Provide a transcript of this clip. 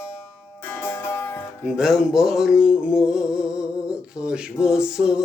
Ben bağrıma taş basayım.